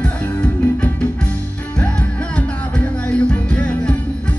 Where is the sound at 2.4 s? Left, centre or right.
Centre.